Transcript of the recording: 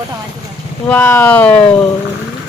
Wow.